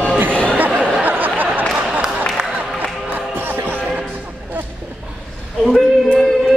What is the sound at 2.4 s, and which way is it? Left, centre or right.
Music, centre.